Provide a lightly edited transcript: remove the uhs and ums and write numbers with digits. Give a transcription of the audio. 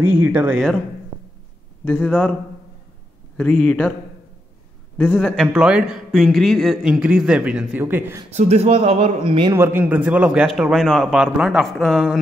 Reheater here. This is our reheater. This is employed to increase the efficiency. Okay, so this was our main working principle of gas turbine power plant. After